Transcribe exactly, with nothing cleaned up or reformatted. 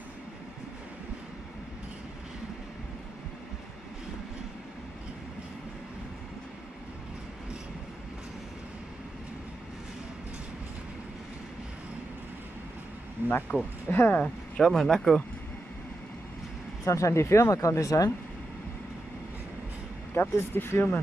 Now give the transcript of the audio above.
Naco. Schau mal, Naco. Das ist anscheinend die Firma, kann das sein? Ich glaube, das ist die Firma.